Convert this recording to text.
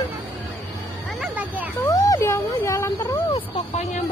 Tuh dia mah jalan terus pokoknya.